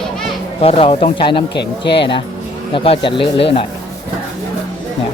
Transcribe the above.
เพราะเราต้องใช้น้ำแข็งแช่นะ แล้วก็จะเลอะๆหน่อย เนี่ย